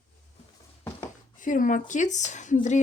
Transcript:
Фірма Kids.